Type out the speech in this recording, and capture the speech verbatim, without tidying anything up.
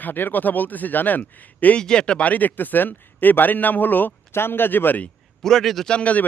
হাটের কথা বলতেছি জানেন? এই যে একটা বাড়ি দেখতেছেন, এই বাড়ির নাম হলো চানগাজী বাড়ি। পুরাটি তো চানগাজী।